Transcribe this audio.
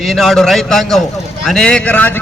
ఈనాడు రైతాంగం అనేక రాజకీయ